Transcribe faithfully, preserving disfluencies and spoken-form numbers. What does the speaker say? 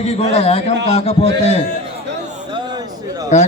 కూడా ఏకం కాకపోతే.